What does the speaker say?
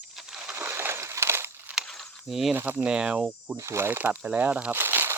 นี้นะครับ แนวคุณสวยตัดไปแล้วนะครับ